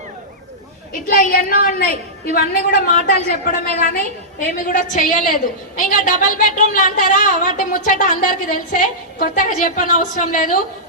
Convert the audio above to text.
ఇట్లా ఎన్నో ఉన్నాయి. ఇవన్నీ కూడా మాటలు చెప్పడమే కానీ ఏమి కూడా చెయ్యలేదు. ఇంకా డబల్ బెడ్రూమ్లు అంటారా, వాటి ముచ్చట అందరికీ తెలిసే, కొత్తగా చెప్పని అవసరం లేదు.